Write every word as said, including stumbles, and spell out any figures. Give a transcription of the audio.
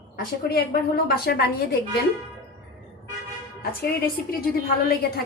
আশা করি একবার হলেও বাসায় বানিয়ে দেখবেন। আজকের এই রেসিপিটি যদি ভালো লেগে থাকে।